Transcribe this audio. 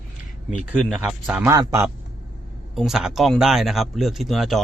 มีขึ้นนะครับ สามารถปรับ องศากล้องได้นะครับ เลือกที่ตัวหน้าจอ